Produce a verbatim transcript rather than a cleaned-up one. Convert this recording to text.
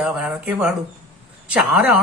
അവനൊക്കെ പാടൂ. പക്ഷെ ആരാണ്?